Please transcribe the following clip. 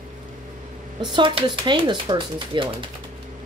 Let's talk to this pain this person's feeling.